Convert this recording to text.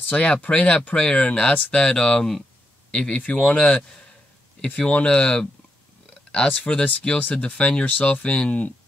So yeah, pray that prayer and ask that if you wanna ask for the skills to defend yourself in